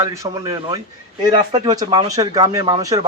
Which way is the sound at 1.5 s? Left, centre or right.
Centre.